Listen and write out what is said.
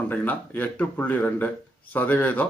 பண்ணுறீங்கன்னா 8.2%